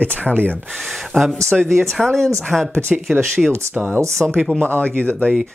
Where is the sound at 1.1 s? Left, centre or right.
Centre.